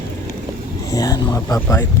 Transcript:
Yan mga papait.